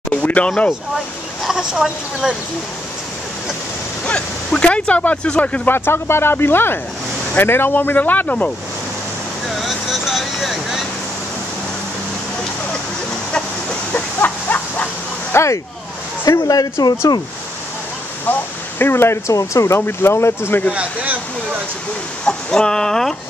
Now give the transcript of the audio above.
We don't know. I sure ain't you related to him. What? We can't talk about this way because if I talk about it, I'll be lying. And they don't want me to lie no more. Yeah, that's just how he act, right? Hey, he related to him too. Huh? He related to him too. Don't let this nigga. God damn, pull it out your booty. Uh huh.